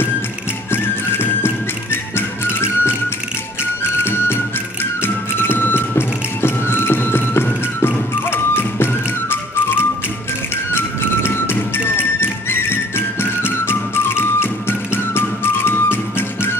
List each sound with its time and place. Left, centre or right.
0.7 s music: left
3.9 s music: left